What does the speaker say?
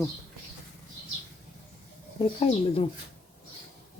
દેખાય ને બધું.